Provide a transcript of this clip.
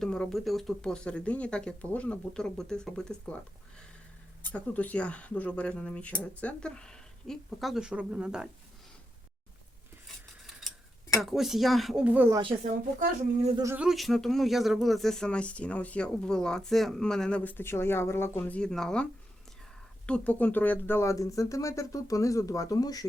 Будемо робити ось тут посередині, так як положено, буду робити складку. Так, тут ось я дуже обережно намічаю центр і показую, що роблю надалі. Так, ось я обвела, зараз я вам покажу, мені не дуже зручно, тому я зробила це самостійно. Ось я обвела, це в мене не вистачило, я оверлаком з'єднала. Тут по контуру я додала 1 см, тут понизу 2, тому що